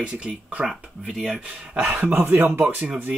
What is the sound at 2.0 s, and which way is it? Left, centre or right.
Speech, right.